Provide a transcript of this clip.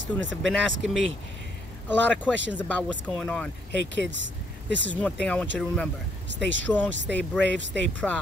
Students have been asking me a lot of questions about what's going on. Hey kids, this is one thing I want you to remember. Stay strong, stay brave, stay proud.